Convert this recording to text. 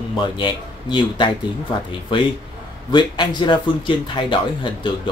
Mờ nhạt, nhiều tai tiếng và thị phi. Việc Angela Phương Trinh thay đổi hình tượng.